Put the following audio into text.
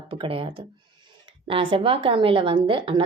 தப்பு கிடையாது. நான் செவ்வாய்க்கிழமையில வந்து.